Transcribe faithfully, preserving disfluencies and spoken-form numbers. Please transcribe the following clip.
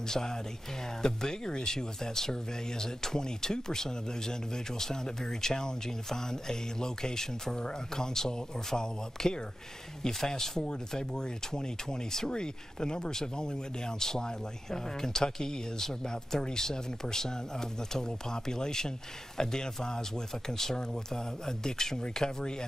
Anxiety. Yeah. The bigger issue with that survey is that twenty-two percent of those individuals found it very challenging to find a location for a consult or follow-up care. Mm-hmm. You fast forward to February of twenty twenty-three, the numbers have only went down slightly. Mm-hmm. Uh, Kentucky is about thirty-seven percent of the total population identifies with a concern with uh, addiction recovery.